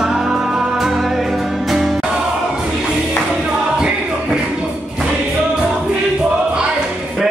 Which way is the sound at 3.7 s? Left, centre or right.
Centre.